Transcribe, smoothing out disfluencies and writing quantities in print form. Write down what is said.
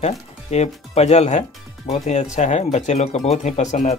ये पजल है, बहुत ही अच्छा है, बच्चे लोग को बहुत ही पसंद आता।